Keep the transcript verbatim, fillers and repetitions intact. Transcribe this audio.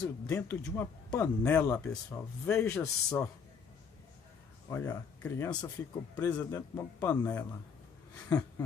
Dentro de uma panela, pessoal. Veja só. Olha, a criança ficou presa dentro de uma panela.